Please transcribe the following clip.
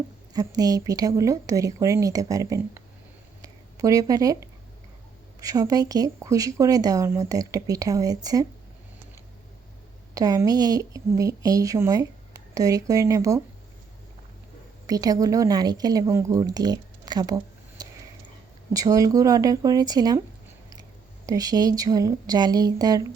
আপনি এই পিঠাগুলো তৈরি করে নিতে পারবেন। পরিবারের সবাইকে খুশি করে দেওয়ার মতো একটা পিঠা হয়েছে। তো আমি এই সময় তৈরি করে নেব পিঠাগুলো নারিকেল এবং গুড় দিয়ে খাবো। ঝোল গুড় অর্ডার করেছিলাম, তো সেই ঝোল জালিদার।